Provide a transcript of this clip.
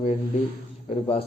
വേണ്ടി ഒരു.